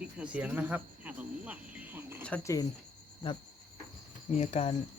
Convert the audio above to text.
เสียงนะครับ ชัดเจนนะครับ มีอาการ